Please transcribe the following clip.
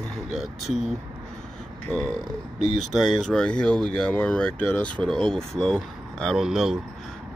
We got two these things right here. We got one right there. That's for the overflow. I don't know.